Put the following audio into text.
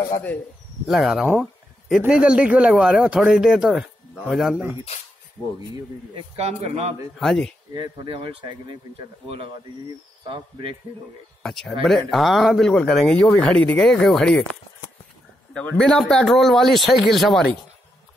लगा रहा हूँ, इतनी जल्दी क्यों लगवा रहे हो, थोड़ी देर तो हो जाना। वो होगी। एक काम करना आप। हाँ जी। ये थोड़ी हमारी साइकिल में पंचर वो लगा दीजिए, साफ ब्रेक फेल हो गई। अच्छा ब्रेक, हाँ हाँ बिल्कुल करेंगे। यो भी खड़ी थी, ये क्यों खड़ी है? बिना पेट्रोल वाली साइकिल सवारी।